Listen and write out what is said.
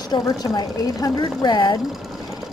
Over to my 800 red.